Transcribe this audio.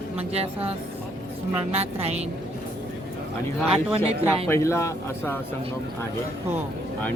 म्हणजे असं स्मरणात राहीन. आणि हा आयुष्यातला आठवणीत राहील. पहिला असा संगम आहे. हो. आणि.